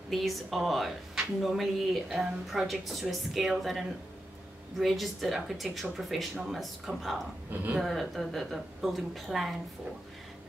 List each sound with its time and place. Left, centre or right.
0.1 s a woman's voice: centre